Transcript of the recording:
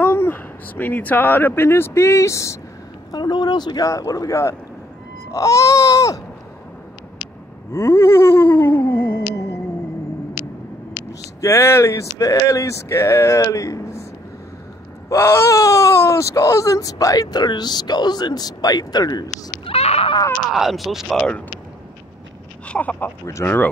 Sweeney Todd up in this piece. I don't know what else we got. What do we got? Oh! Ooh! Skellies, skellies, skellies. Oh, skulls and spiders, skulls and spiders. Ah, I'm so scared. Ridge Runner.